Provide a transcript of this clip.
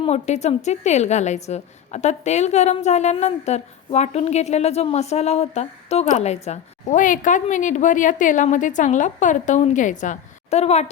मोठे चमचे तेल घालायचं. आता तेल गरम झाल्यानंतर वाटून घेतलेला जो मसाला होता तो घालायचा व एकाच मिनिटभर या तेलामध्ये चांगला परतवून घ्यायचा. तर वाटण.